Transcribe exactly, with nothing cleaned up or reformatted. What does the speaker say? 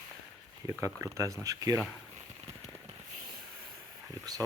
Яка крутезна шкіра. Люксова.